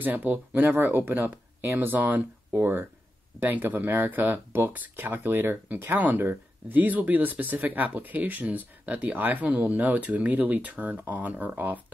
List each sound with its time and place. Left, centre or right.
0.0 s speech: right